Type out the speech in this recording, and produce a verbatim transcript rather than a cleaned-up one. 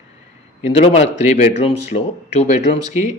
ఇందులో మనకు three బెడ్రూమ్స్లో two బెడ్రూమ్స్కి.